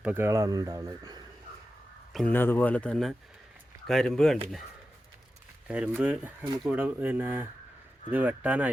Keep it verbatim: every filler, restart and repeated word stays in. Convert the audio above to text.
കയ്പ്പക്കകളാണ് ഉണ്ടാവുന്നത്. പിന്നെ അതുപോലെ തന്നെ കരിമ്പ് കണ്ടില്ലേ, കരിമ്പ് നമുക്കിവിടെ പിന്നെ ഇത് വെട്ടാനായി.